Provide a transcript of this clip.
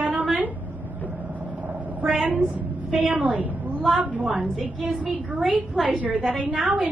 Gentlemen, friends, family, loved ones, it gives me great pleasure that I now